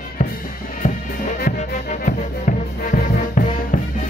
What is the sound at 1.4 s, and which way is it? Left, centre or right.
Music, left.